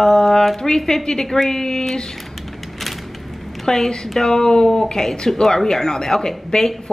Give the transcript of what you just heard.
350 degrees. Place dough. Okay, two, oh, we already know that. Okay, bake.